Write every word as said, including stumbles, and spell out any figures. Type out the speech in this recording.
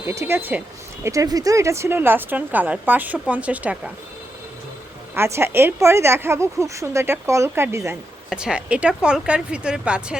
ঠিক আছে? এটার ভিতর এটা ছিল last on colour, পাঁচশো পঞ্চাশ টাকা। আচ্ছা, এরপরে দেখাবো খুব সুন্দর একটা কলকা ডিজাইন। আচ্ছা, এটা কলকার ভিতরে পাচ্ছেন।